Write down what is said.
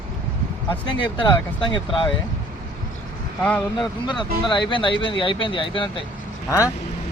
ఖచ్చితంగా చెప్తారా, ఖచ్చితంగా చెప్తారా? అవే. తొందర తొందర తొందర, అయిపోయింది అయిపోయింది అయిపోయింది అయిపోయినట్టే. ఆ?